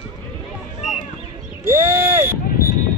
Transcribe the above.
Bien.